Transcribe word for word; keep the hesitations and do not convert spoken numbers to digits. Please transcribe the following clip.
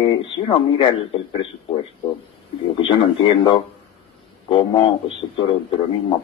Eh, si uno mira el, el presupuesto, digo que yo no entiendo cómo el sector del peronismo.